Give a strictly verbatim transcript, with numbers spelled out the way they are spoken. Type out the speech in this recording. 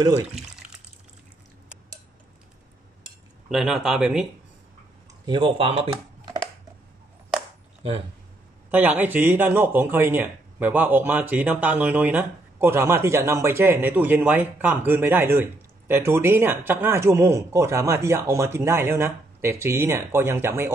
เลย ได้หน้าตาแบบนี้ ทีนี้ก็ฟางมาปิด ถ้าอยากให้สีด้านนอกของไข่เนี่ยแบบว่าออกมาสีน้ำตาลหน่อยๆนะก็สามารถที่จะนำไปแช่ในตู้เย็นไว้ข้ามคืนไปได้เลยแต่สูตรนี้เนี่ยสักห้าชั่วโมงก็สามารถที่จะเอามากินได้แล้วนะแต่สีเนี่ยก็ยังจะไม่